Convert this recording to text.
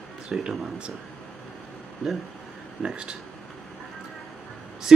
ସो ଏଇଟା ଆମ answer. Next.